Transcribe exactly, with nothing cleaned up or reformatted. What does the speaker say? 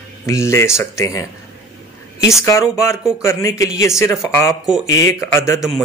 ले सकते हैं। इस कारोबार को करने के लिए सिर्फ आपको एक अदद।